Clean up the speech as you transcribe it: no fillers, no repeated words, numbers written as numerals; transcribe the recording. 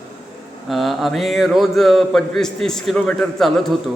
आम्ही रोज 25-30 किलोमीटर चालत होतो.